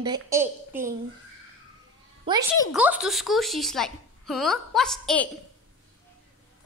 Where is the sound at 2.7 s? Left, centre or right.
Centre.